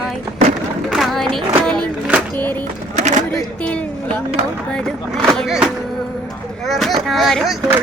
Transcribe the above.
താനെ വലിഞ്ഞു കേറി തുരുത്തിൽ നിന്നോ പതുങ്ങിയല്ലോ. താരം.